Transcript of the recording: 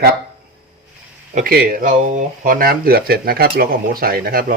ครับ โอเค เราพอน้ำเดือดเสร็จนะครับ เราก็หมูใส่นะครับเรา